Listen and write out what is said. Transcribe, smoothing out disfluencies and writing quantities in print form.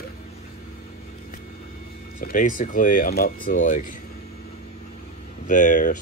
So basically I'm up to like there.